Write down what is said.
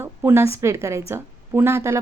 पुन्हा स्प्रेड करायचं, पुन्हा हाताला.